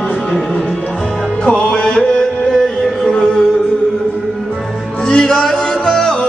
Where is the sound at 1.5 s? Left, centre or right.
Centre.